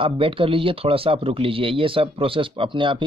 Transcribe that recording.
आप वेट कर लीजिए, थोड़ा सा आप रुक लीजिए, ये सब प्रोसेस अपने आप ही।